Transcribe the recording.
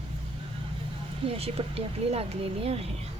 ही अशी पट्टी आपली लागलेली आहे.